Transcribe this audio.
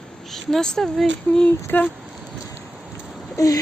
Nastawnika.